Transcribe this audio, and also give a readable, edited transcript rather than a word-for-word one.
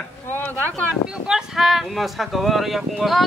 Oh, da ko biko bor sa. Uma saka o aro yakungo.